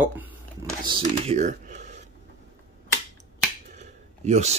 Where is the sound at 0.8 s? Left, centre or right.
Centre.